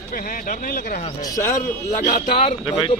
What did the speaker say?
पे हैं, डर नहीं लग रहा है? सर लगातार। तो।